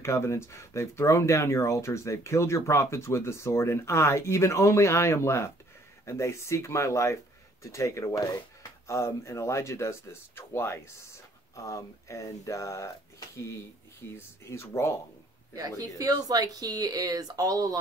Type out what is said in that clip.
Covenants. They've thrown down your altars. They've killed your prophets with the sword. And I, even only I am left. And they seek my life to take it away. And Elijah does this twice. And he's wrong. Yeah, he feels like he is all alone.